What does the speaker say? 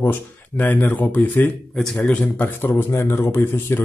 Να ενεργοποιηθεί, έτσι κι αλλιώς δεν υπάρχει τρόπος να ενεργοποιηθεί.